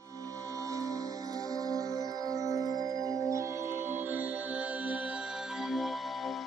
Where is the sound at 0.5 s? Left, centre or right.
Right.